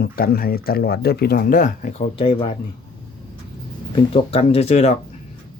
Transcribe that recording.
กันให้ตลอดเด้อพี่น้องเด้อให้เข้าใจบาดนี้ เป็นตัวกันซื่อๆดอก